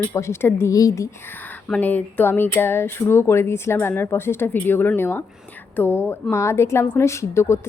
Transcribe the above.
প্রসেসটা দিয়েই দিই। মানে তো আমি এটা শুরুও করে দিয়েছিলাম রান্নার প্রসেসটা, ভিডিওগুলো নেওয়া। তো মা দেখলাম ওখানে সিদ্ধ করতে।